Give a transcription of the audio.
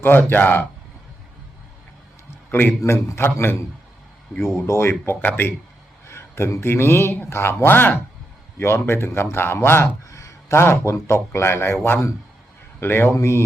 ก็จะ กรีดหนึ่งพักหนึ่ง อยู่โดยปกติ ถึงทีนี้ถามว่า ย้อนไปถึงคำถามว่า ถ้าฝนตกหลายๆวัน แล้วมี